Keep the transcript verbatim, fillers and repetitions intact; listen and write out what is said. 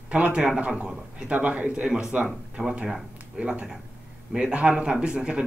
Kama tagaan dhaqankooda, xitaa marka inta ay marsadaan kama tagaan, way la tagaan. May dhahaan mataan business ka qayb.